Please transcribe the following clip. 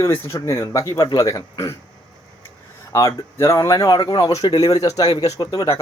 Screenshot নিয়ে নেবেন। বাকি পার্টগুলো দেখেন। আর যারা অনলাইনে অর্ডার করবেন অবশ্যই ডেলিভারি চার্জটা আগে বিকাশ করতে হবে। ঢাকা।